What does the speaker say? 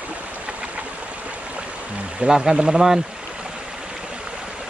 Nah, jelas kan teman-teman?